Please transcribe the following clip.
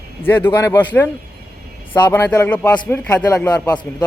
যে দোকানে বসলেন, চা বানাইতে লাগলো 5 মিনিট, খাইতে লাগলো আর 5 মিনিট।